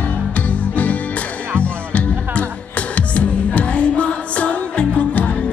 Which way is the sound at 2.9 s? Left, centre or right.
Left.